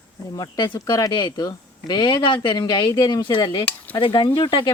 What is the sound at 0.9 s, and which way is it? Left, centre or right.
Speech, left.